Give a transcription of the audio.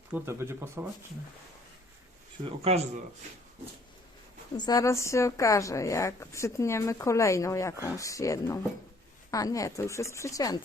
Kurde, będzie pasować czy nie? Się okaże zaraz. Zaraz się okaże, jak przytniemy kolejną jakąś jedną. A nie, to już jest przycięte.